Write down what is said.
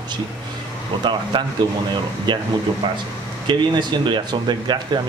Sí, bota bastante humo negro, ya es mucho paso. ¿Qué viene siendo? Ya son desgastes,